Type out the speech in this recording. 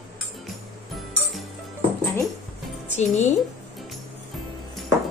आणि চিনি।